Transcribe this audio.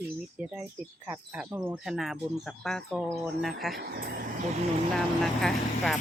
ชีวิตจะได้ติดขัดอนุโมทนาบุญกับป้ากรนะคะ บุญหนุนนำนะคะกราบ